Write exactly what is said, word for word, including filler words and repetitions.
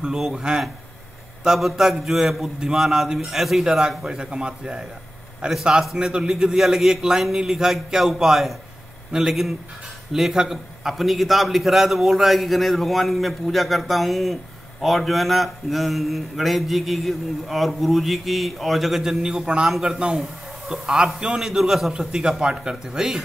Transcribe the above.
लोग हैं, तब तक जो है बुद्धिमान आदमी ऐसे ही डरा के पैसा कमाते जाएगा। अरे शास्त्र ने तो लिख दिया, लेकिन एक लाइन नहीं लिखा कि क्या उपाय है। नहीं, लेकिन लेखक अपनी किताब लिख रहा है तो बोल रहा है कि गणेश भगवान की मैं पूजा करता हूँ और जो है ना गणेश जी की और गुरु जी की और जगत जननी को प्रणाम करता हूँ, तो आप क्यों नहीं दुर्गा सप्तशती का पाठ करते भाई?